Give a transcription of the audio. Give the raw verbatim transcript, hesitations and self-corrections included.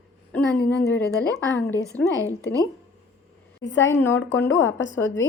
ನಾನು ಇನ್ನೊಂದು ವೀಡಿಯೋದಲ್ಲಿ ಆ ಅಂಗಡಿ ಹೆಸರನ್ನ ಹೇಳ್ತೀನಿ. ಡಿಸೈನ್ ನೋಡಿಕೊಂಡು ವಾಪಸ್ ಹೋದ್ವಿ.